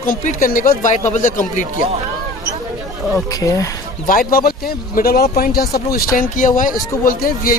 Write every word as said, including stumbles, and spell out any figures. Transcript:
Complete करने के बाद व्हाइट मार्बल तक कंप्लीट किया। Okay. White marble middle वाला पॉइंट जहाँ सब लोग स्टैंड किया हुआ है, इसको बोलते हैं वी।